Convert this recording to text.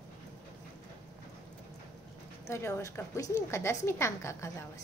Что, Левушка, вкусненько, да, сметанка оказалась?